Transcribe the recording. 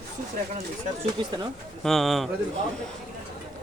Super ఎక్కడ ఉంది sir, చూపిస్తాను. ఆ, ఆ.